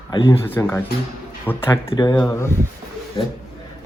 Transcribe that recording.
알림 설정까지 부탁드려요. 네?